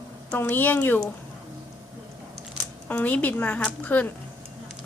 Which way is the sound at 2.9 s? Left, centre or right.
Left.